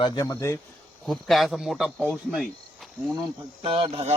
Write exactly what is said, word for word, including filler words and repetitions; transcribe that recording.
राज्यामध्ये खूप काय असा मोठा पाऊस नाही, म्हणून फक्त ढगाळ.